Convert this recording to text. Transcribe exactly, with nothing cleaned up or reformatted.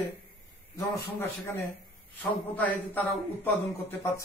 জনসংখ্যা সেখানে স্বল্পতা হেতু তারা উৎপাদন করতে পারছে।